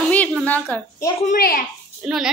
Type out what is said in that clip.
अमीर ना कर। ये घूम रहे हैं। इन्होंने।